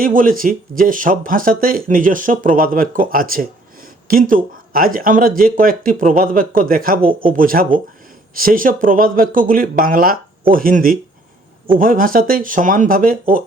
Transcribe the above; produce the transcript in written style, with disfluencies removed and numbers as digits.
বলেছি যে সব ভাষাতেই নিজস্ব প্রবাদ বাক্য আছে, কিন্তু আজ আমরা যে কয়েকটি প্রবাদ বাক্য দেখাবো ও বোঝাবো সেই সব প্রবাদ বাক্যগুলি বাংলা ও হিন্দি উভয় ভাষাতেই সমানভাবে ও।